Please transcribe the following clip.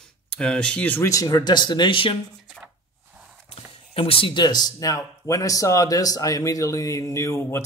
She is reaching her destination. And we see this. Now, when I saw this, I immediately knew what